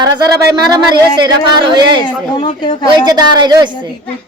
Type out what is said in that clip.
যারা যারা ভাই মারামারি হয়েছে এরা পার হয়ে আছে, ওই যে দাঁড়াই রয়েছে।